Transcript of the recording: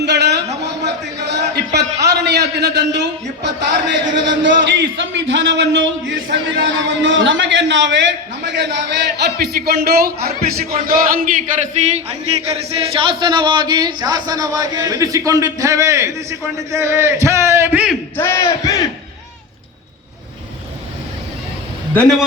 ತಿಂಗಳ ನವೆಂಬರ್ ತಿಂಗಳ 26ನೆಯ ದಿನದಂದು 26ನೇ ದಿನದಂದು ಈ ಸಂವಿಧಾನವನ್ನು ಈ ಸಂವಿಧಾನವನ್ನು ನಮಗೆ ನಾವೇ ನಮಗೆ ನಾವೇ ಅರ್ಪಿಸಿಕೊಂಡು ಅರ್ಪಿಸಿಕೊಂಡು ಅಂಗೀಕರಿಸಿ ಅಂಗೀಕರಿಸಿ ಶಾಸನವಾಗಿ ಶಾಸನವಾಗಿ ವಿಧಿಸಿಕೊಂಡಿದ್ದೇವೆ. ವಿಧಿಸಿಕೊಂಡಿದ್ದೇವೆ. ಜೈ ಭೀಮ್. ಜೈ ಭೀಮ್. ಧನ್ಯವಾದ.